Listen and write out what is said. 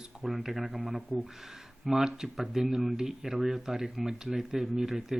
చేసుకోవాలంటే కనుక మనకు మార్చి 18 నుండి 20వ తారీఖు మధ్యలో అయితే మీరైతే.